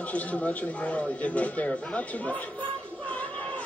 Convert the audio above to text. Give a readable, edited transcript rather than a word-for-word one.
Punches too much anymore. He did right there, but not too much.